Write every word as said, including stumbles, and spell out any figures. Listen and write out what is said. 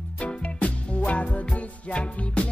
While the disc jockey.